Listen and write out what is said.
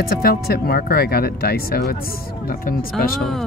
It's a felt tip marker I got at Daiso. It's nothing special.